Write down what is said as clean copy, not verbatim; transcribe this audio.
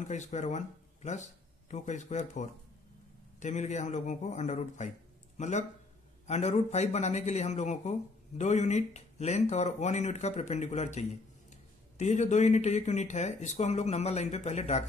का square 1 plus 2 का square 4, तो मिल गया हम लोगों को √5। मतलब √5 बनाने के लिए हम लोगों को 2 यूनिट लेंथ और 1 यूनिट का परपेंडिकुलर चाहिए। तो ये जो 2 यूनिट 1 यूनिट है इसको हम लोग नंबर लाइन पे पहले ड्रा।